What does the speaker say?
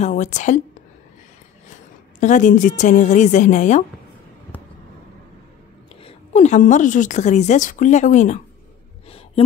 ها هو تحل. غادي نزيد تاني غريزة هنايا ونعمر جوج الغريزات في كل عوينه.